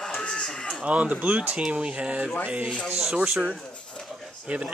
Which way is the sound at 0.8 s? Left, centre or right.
Right.